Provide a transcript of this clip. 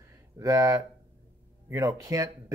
that, you know, can't